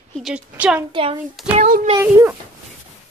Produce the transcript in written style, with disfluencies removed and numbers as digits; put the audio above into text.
He just jumped down and killed me.